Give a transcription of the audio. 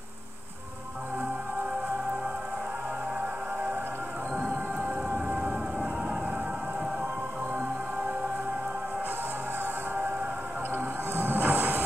(no speech)